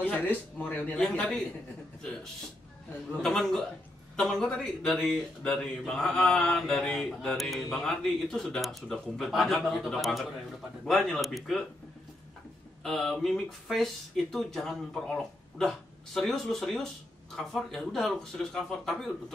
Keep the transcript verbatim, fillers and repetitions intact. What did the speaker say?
Iya. Serius mau reuni lagi ya? Yang tadi Belum. Teman gua teman gua tadi dari dari Bang Aan, dari Ya, Bang Ardi. dari Bang Ardi itu sudah sudah komplit banget, Padat banget, gitu, udah padat. Udah, udah padat. Gua hanya lebih ke eh, mimik face itu jangan memperolok. Udah serius lu serius cover ya udah lu serius cover, tapi untuk